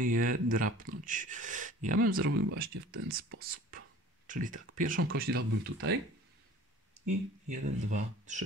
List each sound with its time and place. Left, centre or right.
0.5 s speech: right
3.1 s speech: right
7.1 s speech: centre